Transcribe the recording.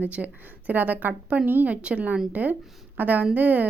இருந்துச்சு. சரி, அதை கட் பண்ணி வச்சிடலான்ட்டு அதை வந்து.